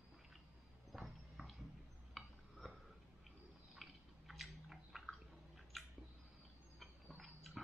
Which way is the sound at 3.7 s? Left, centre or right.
Centre.